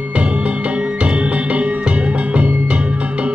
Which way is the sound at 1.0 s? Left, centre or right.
Right.